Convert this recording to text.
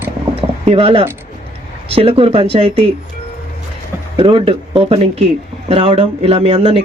ఇవాళ చిల్లకూరు పంచాయతీ రోడ్డు ఓపెనింగ్కి రావడం, ఇలా మీ అందరినీ.